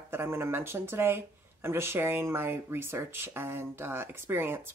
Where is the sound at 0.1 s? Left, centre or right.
Right.